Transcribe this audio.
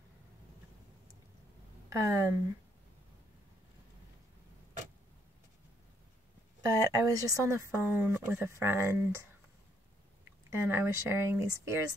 But I was just on the phone with a friend, and I was sharing these fears.